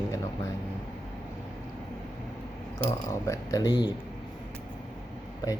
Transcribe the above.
กันออกมา ก็เอาแบตเตอรี่ ไป